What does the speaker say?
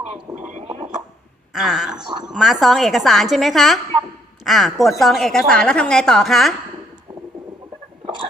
มาซองเอกสารใช่ไหมคะ กดซองเอกสารแล้วทำไงต่อคะ